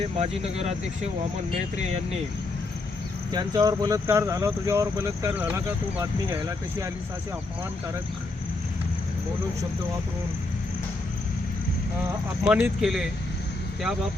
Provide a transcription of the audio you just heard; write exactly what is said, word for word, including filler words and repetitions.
माजी नगराध्यक्ष वामन मेहत्रे यांनी त्यांच्यावर बलात्कार झाला, तुझ्यावर बलात्कार झाला का, तू बातमी घ्यायला कशी आलीस, असे अपमानकारक बोलून, शब्द वापरून अ, अपमानित केले. त्याबाबत.